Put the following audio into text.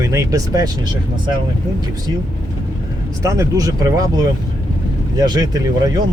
Найбезпечніших населених пунктів сіл стане дуже привабливим для жителів району.